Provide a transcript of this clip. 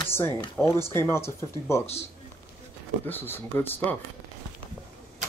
Insane. All this came out to 50 bucks. But this is some good stuff.